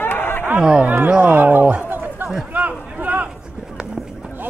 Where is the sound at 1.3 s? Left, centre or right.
Right.